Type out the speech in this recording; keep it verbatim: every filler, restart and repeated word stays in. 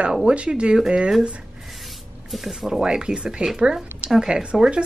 So what you do is get this little white piece of paper. Okay, so we're just